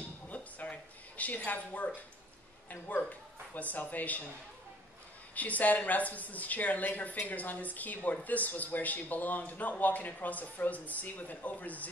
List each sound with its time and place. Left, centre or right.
0.3 s a sound: left
2.7 s speech: left
5.3 s speech: left